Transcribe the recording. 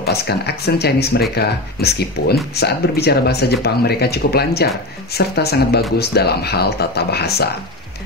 Melepaskan aksen Chinese mereka, meskipun saat berbicara bahasa Jepang mereka cukup lancar, serta sangat bagus dalam hal tata bahasa.